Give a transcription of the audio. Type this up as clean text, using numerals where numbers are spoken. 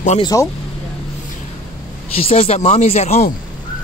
Mommy's home? Yeah. She says that mommy's at home.